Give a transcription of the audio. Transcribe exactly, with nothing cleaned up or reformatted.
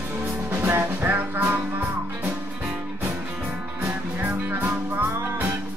That house on bomb. That house on bomb.